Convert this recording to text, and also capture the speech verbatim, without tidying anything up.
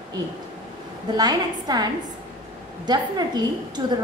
Eight. The line extends definitely to the